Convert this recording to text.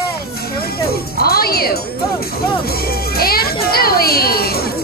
Here we go. All you. And ooey.